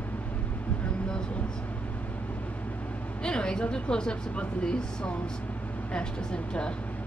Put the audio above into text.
And those ones. Anyways, I'll do close-ups of both of these as long as Ash doesn't.